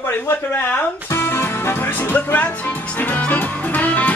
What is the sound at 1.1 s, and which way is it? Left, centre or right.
Music, left.